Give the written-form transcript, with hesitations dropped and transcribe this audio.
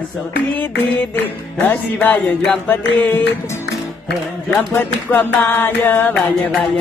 Dit, dit, dit, així balla en Joan Petit. En Joan Petit quan balla, balla, balla.